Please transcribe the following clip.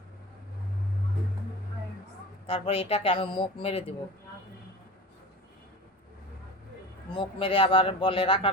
তারপর এটাকে আমি মুখ মেরে দেব। মুখ মেরে আবার বলের আকার।